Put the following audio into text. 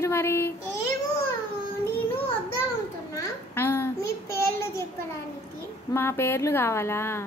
మరి? ఏమో, నేను వద్దామంటున్నా మీ పేర్లు చెప్పడానికి. మా పేర్లు కావాలా?